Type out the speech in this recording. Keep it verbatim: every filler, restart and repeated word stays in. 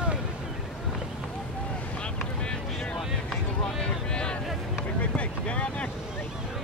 Big, big, big. Yeah, yeah, Nick.